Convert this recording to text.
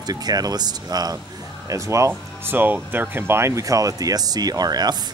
Catalyst as well. So they're combined, we call it the SCRF.